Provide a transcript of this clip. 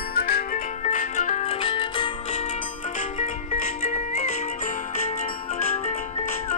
(no speech)